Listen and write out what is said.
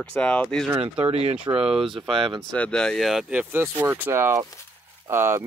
Works out, these are in 30-inch rows, if I haven't said that yet. If this works out,